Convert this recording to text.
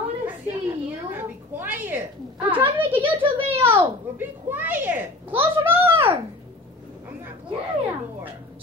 Want to see you. Be quiet. I'm trying to make a YouTube video. Well, be quiet. Close the door. I'm not closing the door.